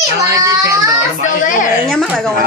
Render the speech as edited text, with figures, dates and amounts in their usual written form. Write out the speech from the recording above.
Cái candle nó Still there. Nhắm mắt lại, cầu nguyện.